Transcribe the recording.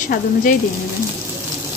স্বাদ অনুযায়ী দিয়ে নেবেন।